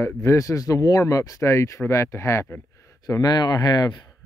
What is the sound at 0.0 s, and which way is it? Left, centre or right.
Speech, left.